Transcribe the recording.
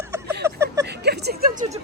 Gerçekten çocuk.